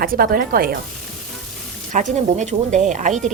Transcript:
가지밥을 할 거예요. 가지는 몸에 좋은데 아이들이